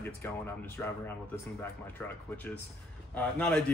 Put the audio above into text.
Gets going, I'm just driving around with this in the back of my truck, which is not ideal.